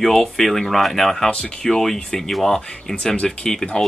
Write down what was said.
You're feeling right now and how secure you think you are in terms of keeping hold.